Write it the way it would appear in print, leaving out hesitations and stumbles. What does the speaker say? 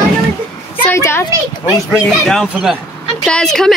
So, Dad. Who's bringing it down for me? Dad's coming.